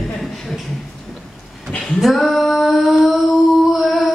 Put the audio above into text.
No.